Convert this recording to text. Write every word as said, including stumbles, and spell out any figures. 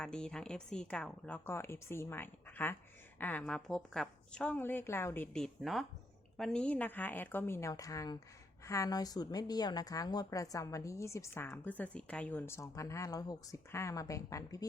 สดีทั้ง FC เก่าแล้วก็ FC ใหม่นะคะอ่ามาพบกับช่องเลขลาวเด็ดๆเนาะ วันนี้นะคะแอดก็มีแนวทางฮานอยสูตรเม็ดเดียวนะคะ งวดประจำวันที่ ยี่สิบสาม พฤศจิกายน สองพันห้าร้อยหกสิบห้า มาแบ่งปันพี่